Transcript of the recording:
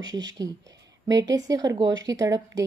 कोशिश की। बेटे से खरगोश की तड़प।